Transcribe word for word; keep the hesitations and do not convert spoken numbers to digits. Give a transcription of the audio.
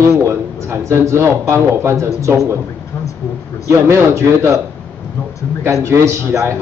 英文产生之后，帮我翻成中文，有没有觉得感觉起来？